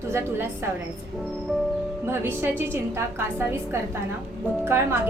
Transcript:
तुझा तुलाच सावरायचा. भविष्याची चिंता कासावीस करताना भूतकाळ मागे.